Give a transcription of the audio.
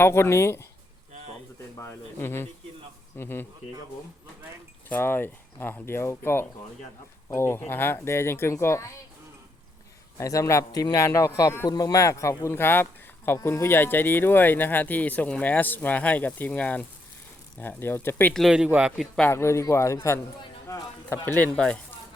เขาคนนี้ พร้อม standby เลย อือฮึ อือฮึ โอเคครับผม ใช่อ่ะเดี๋ยวก็ ขออนุญาตอัพ โอ้อ่ะฮะเดยังกึมก็ ให้สำหรับทีมงานเราขอบคุณมากๆ ขอบคุณครับ ขอบคุณผู้ใหญ่ใจดีด้วยนะฮะที่ส่งแมสมาให้กับทีมงาน นะฮะเดี๋ยวจะปิดเลยดีกว่า ปิดปากเลยดีกว่าทุกท่าน ทำไปเล่นไป